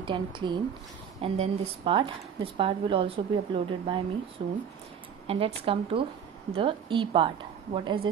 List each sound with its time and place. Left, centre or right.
0.0 s speech: centre